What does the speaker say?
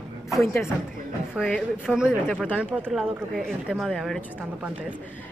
Fue interesante, fue muy divertido, pero también por otro lado creo que el tema de haber hecho stand-up antes.